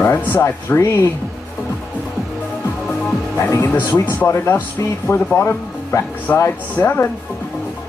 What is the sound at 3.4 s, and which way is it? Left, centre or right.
Speech, left.